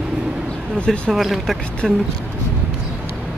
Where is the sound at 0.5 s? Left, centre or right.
Centre.